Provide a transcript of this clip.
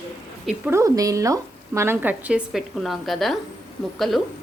ఇప్పుడు దీనిలో మనం కట్ చేసి పెట్టుకున్నాం కదా ముక్కలు.